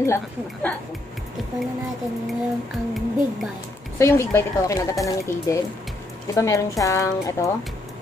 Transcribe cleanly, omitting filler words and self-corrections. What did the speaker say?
Lang. Tikman na natin ngayon ang Big Bite. So, yung Big Bite ito, kinagatan na ni Kaden. Di ba meron siyang, ito?